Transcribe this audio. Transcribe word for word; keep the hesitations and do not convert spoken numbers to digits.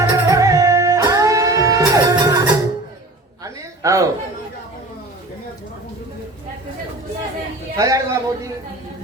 आणि हो. काय मोठी.